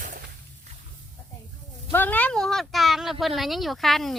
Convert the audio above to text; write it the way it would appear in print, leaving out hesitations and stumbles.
เบิ่งแน่หมูหอดกลางแล้วเพิ่นน่ะยังอยู่คัน